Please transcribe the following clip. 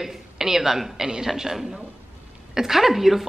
Any of them any attention. Nope. It's kind of beautiful.